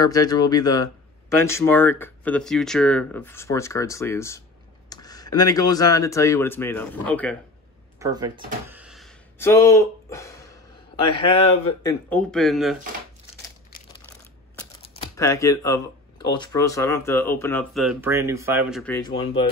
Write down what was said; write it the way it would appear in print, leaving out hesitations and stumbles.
Cardprotector will be the benchmark for the future of sports card sleeves. And then it goes on to tell you what it's made of. Okay, perfect. So I have an open packet of Ultra Pro, so I don't have to open up the brand new 500-page one, but